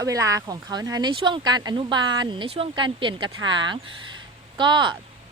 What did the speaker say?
เวลาของเขานะคะในช่วงการอนุบาล ในช่วงการเปลี่ยนกระถาง ก็